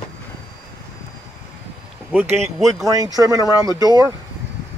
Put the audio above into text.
Wood grain trimming around the door.